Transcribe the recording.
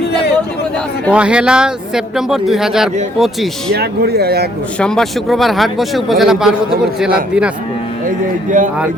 1 September 2025 সোমবার শুক্রবার হাট বসে, উপজেলা পার্বতীপুর, জেলা দিনাজপুর। আর